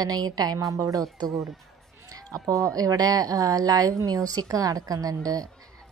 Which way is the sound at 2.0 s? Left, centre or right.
Right.